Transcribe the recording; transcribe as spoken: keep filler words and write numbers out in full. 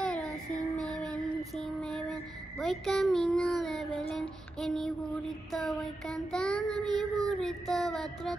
Si me ven, si me ven, voy camino de Belén. En mi burrito voy cantando, mi burrito va trotando.